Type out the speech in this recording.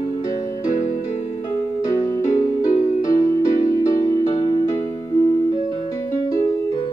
(no speech)